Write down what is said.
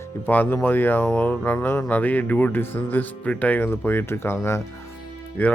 இப்போ அந்த மாதிரி நிறைய டிவோட்டிஸ் வந்து ஸ்ப்ளிட் ஆகி வந்து போயிட்டுருக்காங்க.